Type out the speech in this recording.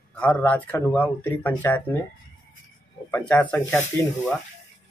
घर राजखंड हुआ, उत्तरी पंचायत में, पंचायत संख्या 3 हुआ।